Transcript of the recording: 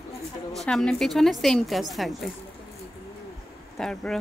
সামনে পেছনে সেম কাজ থাকবে। তারপরে।